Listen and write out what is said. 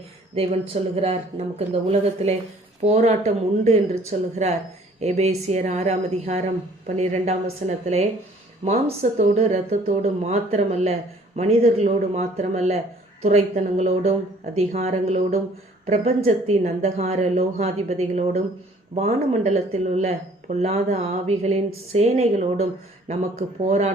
தேவன் சொல்லுகிறார், நமக்கு இந்த உலகத்திலே போராட்டம் உண்டு என்று சொல்லுகிறார். எபேசியர் 6ஆம் அதிகாரம் 12ஆம் வசனத்திலே, மாம்சத்தோடு இரத்தத்தோடு மாத்திரமல்ல, மனிதர்களோடு மாத்திரமல்ல, துரைத்தனங்களோடும் அதிகாரங்களோடும் பிரபஞ்சத்தின் அந்தகார லோகாதிபதிகளோடும் வானமண்டலத்தில் உள்ள பொல்லாத ஆவிகளின் சேனைகளோடும் நமக்கு போராட்டம்.